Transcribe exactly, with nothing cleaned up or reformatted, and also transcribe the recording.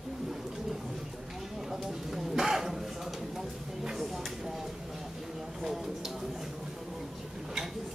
I know about the one thing that uh, in your hands.